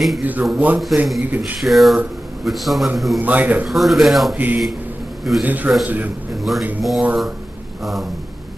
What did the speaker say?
Is there one thing that you can share with someone who might have heard of NLP, who is interested in learning more?